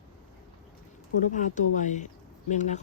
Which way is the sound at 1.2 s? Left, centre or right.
Left.